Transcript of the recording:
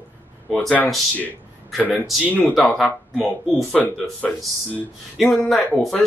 我这样写可能激怒到他某部分的粉丝，因为那我分。